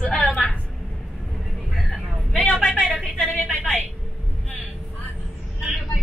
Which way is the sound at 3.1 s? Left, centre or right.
Left.